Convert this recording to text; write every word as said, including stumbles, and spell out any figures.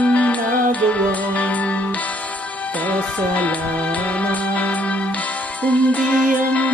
Nagawang kasalanan, kundi ang